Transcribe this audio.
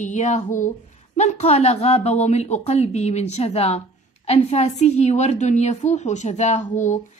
إياه. من قال غاب وملء قلبي من شذا أنفاسه ورد يفوح شذاه.